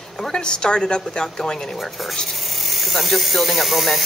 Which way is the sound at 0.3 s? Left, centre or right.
Centre.